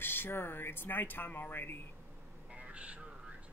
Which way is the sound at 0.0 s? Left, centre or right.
Left.